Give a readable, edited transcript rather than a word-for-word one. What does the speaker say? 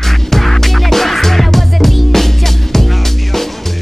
Back in the days when I was a teenager.